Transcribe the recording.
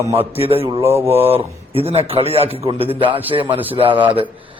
മത്തിലയുള്ളവർ ഇതിനെ കളിയാക്കിക്കൊണ്ട് ഇതിന്റെ ആശയം മനസ്സിലാകാതെ.